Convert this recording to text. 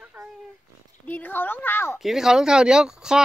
ดินเข้ารองเท้า ดินเข้ารองเท้า เดี๋ยวคอ